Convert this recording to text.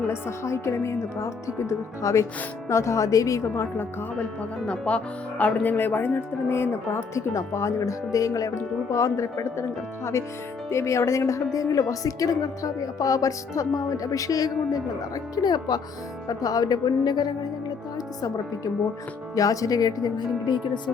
ഞങ്ങളെ സഹായിക്കണമേ എന്ന് പ്രാർത്ഥിക്കുന്നു കർത്താവേ. നാഥാ, ദൈവികമായിട്ടുള്ള കാവൽ പകർന്നപ്പാ അവിടെ ഞങ്ങളെ വഴി നടത്തണമേ എന്ന് പ്രാർത്ഥിക്കുന്നു അപ്പാ. ഞങ്ങളുടെ ഹൃദയങ്ങളെ അവിടെ രൂപാന്തരപ്പെടുത്തണം കർത്താവേ. ദേവി, അവിടെ ഞങ്ങളുടെ ഹൃദയങ്ങളിൽ വസിക്കണം കർത്താവേ. അപ്പാ, പരിശുദ്ധാത്മാവിന്റെ അഭിഷേകം കൊണ്ട് ഞങ്ങളെ നിറയ്ക്കണേ അപ്പാ. കർത്താവിന്റെ പൊന്നുകരങ്ങളെ ഞങ്ങളെ താഴ്ത്തി സമർപ്പിക്കുമ്പോൾ യാചന കേട്ട് ഞങ്ങൾ അനുഗ്രഹിക്കുന്ന.